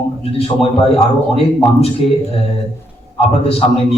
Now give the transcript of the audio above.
যদি সময় পাই আরও অনেক মানুষকে আপনাদের সামনে নিয়ে।